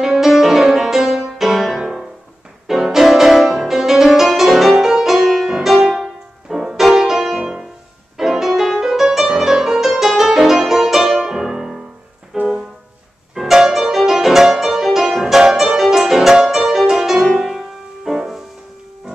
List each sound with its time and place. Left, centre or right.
0.0 s music: centre
13.3 s music: centre